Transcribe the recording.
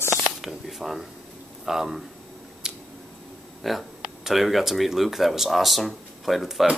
It's gonna be fun. Yeah. Today we got to meet Luke. That was awesome. Played with 5.